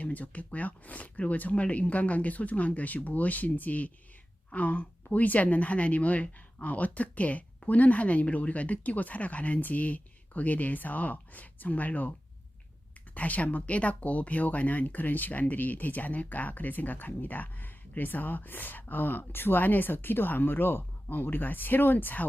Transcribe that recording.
되면 좋겠고요. 그리고 정말로 인간관계 소중한 것이 무엇인지, 보이지 않는 하나님을 어떻게 보는 하나님으로 우리가 느끼고 살아가는지 거기에 대해서 정말로 다시 한번 깨닫고 배워가는 그런 시간들이 되지 않을까 그래 생각합니다. 그래서 주 안에서 기도함으로 우리가 새로운 차원.